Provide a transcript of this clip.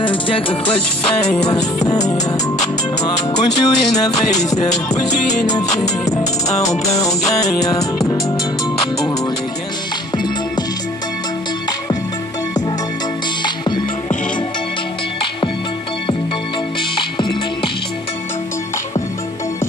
Детка хочет fame, кончил ей на фейсе, а он план, он gang, yeah. On roule.